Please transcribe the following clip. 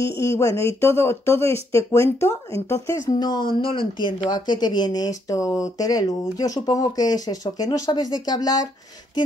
Y bueno, y todo este cuento, entonces no lo entiendo. ¿A qué te viene esto, Terelu? Yo supongo que es eso, que no sabes de qué hablar.